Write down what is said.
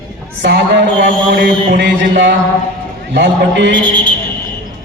सागर वाघमोडे, पुणे जिल्हा, लालपट्टी.